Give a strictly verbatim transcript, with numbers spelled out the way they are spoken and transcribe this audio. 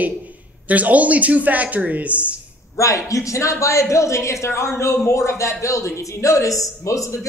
There's only two factories. Right. You cannot buy a building if there are no more of that building. If you notice, most of the